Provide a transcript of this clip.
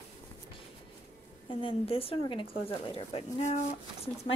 And then this one we're going to close out later, but now since my